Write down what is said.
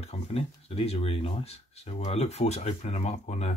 Company. So these are really nice. So I look forward to opening them up on a